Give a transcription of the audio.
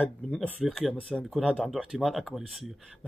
من افريقيا مثلا بيكون هذا عنده احتمال أكبر يصير.